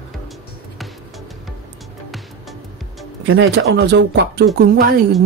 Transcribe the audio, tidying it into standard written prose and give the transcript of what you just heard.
Cái này chắc ông nào râu quặp râu cứng quá thì.